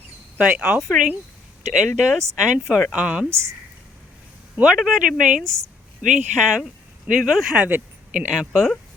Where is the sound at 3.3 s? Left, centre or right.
Right.